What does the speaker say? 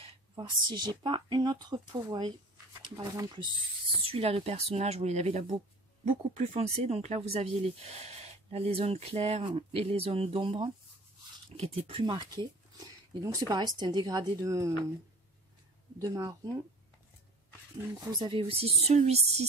Voir si j'ai pas une autre Powai. Par exemple, celui-là, le personnage, où il avait la peau beaucoup plus foncée. Donc là, vous aviez les zones claires et les zones d'ombre qui étaient plus marquées. Et donc c'est pareil, c'était un dégradé de marron. Donc vous avez aussi celui-ci.